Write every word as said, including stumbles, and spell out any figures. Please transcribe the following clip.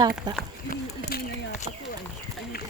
Yata. Ihina yata to ay.